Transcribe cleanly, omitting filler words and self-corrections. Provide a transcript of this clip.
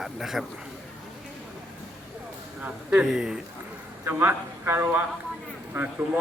นะครับ ที่ จะมาคารวะ สุโม